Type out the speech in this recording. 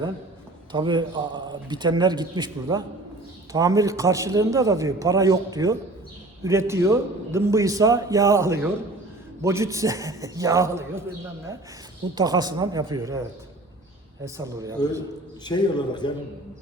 Tabii bitenler gitmiş burada. Tamir karşılığında da diyor para yok diyor. Üretiyor. Dımbıysa yağ alıyor. Bocutsa yağ alıyor. Bilmem ne. Bu takasından yapıyor, evet. El sallıyor ya. Şey olarak yani.